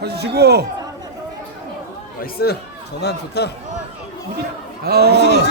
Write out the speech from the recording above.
해주시고. 나이스. 전환 좋다. 아.